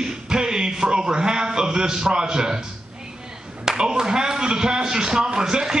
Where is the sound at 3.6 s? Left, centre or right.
Centre.